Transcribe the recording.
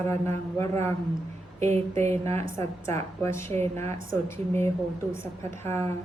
Saraṇaṃ varaṃ, etena saccavajjena sotthi me hotu sabbadā.